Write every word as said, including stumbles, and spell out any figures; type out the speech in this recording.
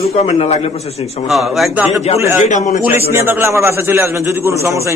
Comment না লাগলে প্রশাসনিক সমস্যা। হ্যাঁ, একদম আপনি পুলিশ নিয়ে দরকার আমার বাসায় চলে আসবেন যদি কোনো সমস্যা।